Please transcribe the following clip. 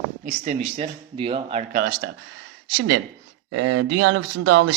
istemiştir diyor arkadaşlar. Şimdi dünya nüfusun dağılışı.